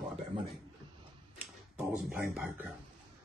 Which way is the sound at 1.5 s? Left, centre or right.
Centre.